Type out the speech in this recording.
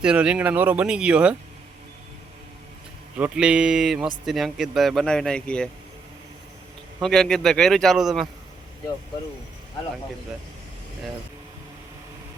તેનો રીંગણા નોરો બની ગયો હે. રોટલી મસ્તીની અંકિતભાઈ બનાવી નાખી હે. શું કે અંકિતભાઈ, કર્યું ચાલુ તમે? જો કરું, હાલો. અંકિતભાઈ. એમ.